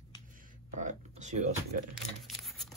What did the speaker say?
Alright, let's see what else we got in here.